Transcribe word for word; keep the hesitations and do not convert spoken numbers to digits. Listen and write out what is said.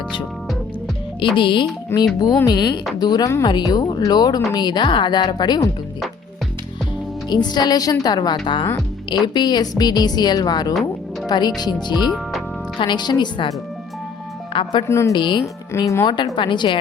ఇది మీ భూమి దూరం మరియు లోడ్ మీద ఆధారపడి ఉంటుంది. ఇన్స్టాలేషన్ తర్వాత ఏపీఎస్బిడిసిఎల్ వారు పరీక్షించి కనెక్షన్ ఇస్తారు. అప్పటి నుండి మీ మోటార్ పని చేయడం.